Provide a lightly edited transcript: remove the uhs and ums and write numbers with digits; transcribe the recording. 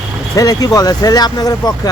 ছেলে কি বলে? ছেলে আপনাদের পক্ষে।